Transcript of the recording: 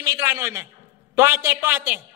Nimic la noi, mă. Toate, toate.